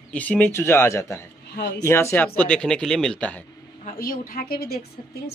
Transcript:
इसी में ही चूजा आ जाता है। हाँ, यहाँ से आपको देखने के लिए मिलता है। हाँ, ये उठा के भी देख सकते हैं।